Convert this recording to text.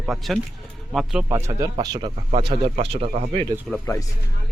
পাচ্ছেন মাত্র 5500 টাকা। 5500 টাকা হবে এই ড্রেসগুলোর প্রাইস।